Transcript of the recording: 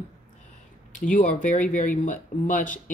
You are very, very much